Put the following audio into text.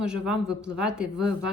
Може вам випливати в